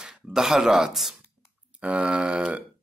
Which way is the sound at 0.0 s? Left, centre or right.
Centre.